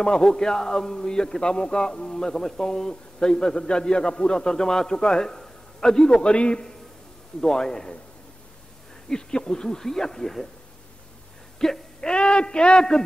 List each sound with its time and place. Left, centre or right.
0.0 s a man's voice: centre
7.3 s a man's voice: centre
9.1 s a man's voice: centre
11.6 s a man's voice: centre